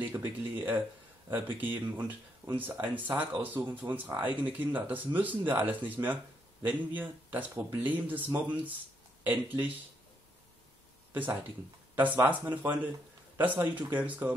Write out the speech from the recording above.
Begeben und uns einen Sarg aussuchen für unsere eigenen Kinder. Das müssen wir alles nicht mehr, wenn wir das Problem des Mobbens endlich beseitigen. Das war's, meine Freunde. Das war YouTube Gamescom.